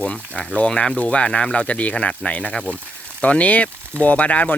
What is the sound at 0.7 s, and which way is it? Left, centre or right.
Speech, centre.